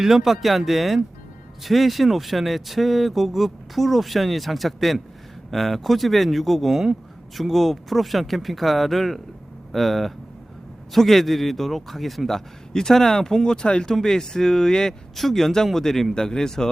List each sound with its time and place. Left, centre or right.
0.0 s speech: centre
15.1 s speech: centre